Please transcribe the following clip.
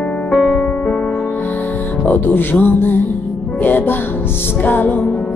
Odurzone nieba skalą.